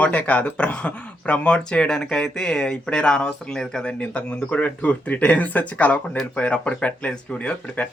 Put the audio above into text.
కాదు, ప్రమోట్ చేయడానికైతే ఇప్పుడే రానవసరం లేదు కదండి. ఇంతకు ముందు కూడా 2-3 టైమ్స్ వచ్చి కలవకుండా వెళ్ళిపోయారు. అప్పుడు పెట్టలేదు స్టూడియో, ఇప్పుడు.